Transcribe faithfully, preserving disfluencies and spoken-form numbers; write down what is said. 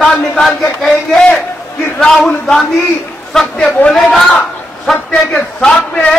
निकाल निकाल के कहेंगे कि राहुल गांधी सत्य बोलेगा, सत्य के साथ में है।